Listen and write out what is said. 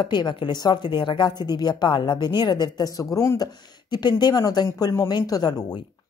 Sapeva che le sorti dei ragazzi di Via Palla, l'avvenire del Tesso Grund, dipendevano in quel momento da lui.